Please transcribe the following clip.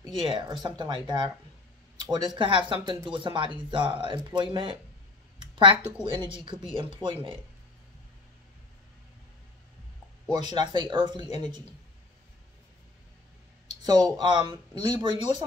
Yeah, or something like that. Or this could have something to do with somebody's employment. Practical energy could be employment. Or should I say earthly energy. So, Libra, you or